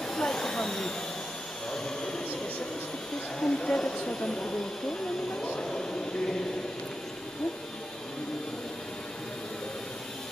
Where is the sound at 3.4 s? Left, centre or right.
Centre.